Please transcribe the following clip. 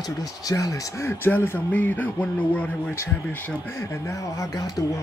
Are just jealous, jealous of me winning the World Heavyweight Championship, and now I got the World.